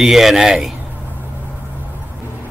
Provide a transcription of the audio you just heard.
DNA.